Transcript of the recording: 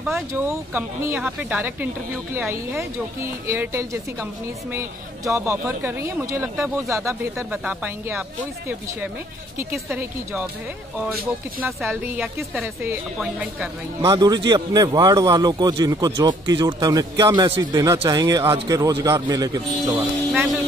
जो कंपनी यहाँ पे डायरेक्ट इंटरव्यू के लिए आई है, जो कि एयरटेल जैसी कंपनीज में जॉब ऑफर कर रही है, मुझे लगता है वो ज़्यादा बेहतर बता पाएंगे आपको इसके विषय में कि किस तरह की जॉब है और वो कितना सैलरी या किस तरह से अपॉइंटमेंट कर रही है। माधुरी जी, अपने वार्ड वालों को जिनको जॉब की जरूरत है उन्हें क्या मैसेज देना चाहेंगे आज के रोजगार मेले के द्वारा? मैं बिल्कुल।